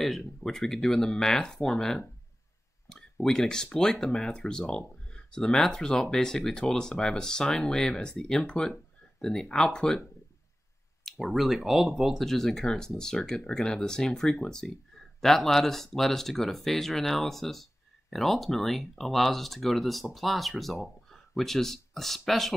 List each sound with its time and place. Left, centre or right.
0.4 s speech: centre
11.1 s speech: centre